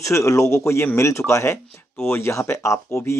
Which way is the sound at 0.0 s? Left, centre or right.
Left.